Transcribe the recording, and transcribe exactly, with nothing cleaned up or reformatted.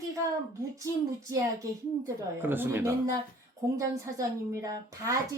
가 무지무지하게 힘들어요. 그렇습니다. 우리 맨날 공장 사장님이랑 바지.